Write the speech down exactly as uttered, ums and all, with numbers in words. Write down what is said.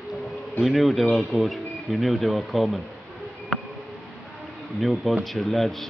We knew they were good. We knew they were coming. New bunch of lads.